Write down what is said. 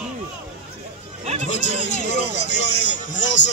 Protivnik Koroga bio je Loza.